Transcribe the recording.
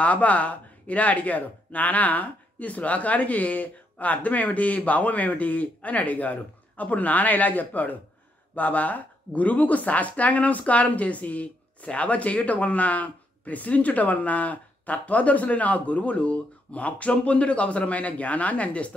బాబా ఇలా అడిగారు, నానా ఈ శ్లోకానికి అర్థమేమిటి, భావం ఏమిటి అని అడిగారు. అప్పుడు నాన్న ఇలా చెప్పాడు, బాబా గురువుకు సాష్టాంగ నమస్కారం చేసి సేవ చేయుట వలన, ప్రశ్నించుట వలన తత్వదర్శులైన ఆ గురువులు మోక్షం పొందుటకు అవసరమైన జ్ఞానాన్ని అందిస్తారు.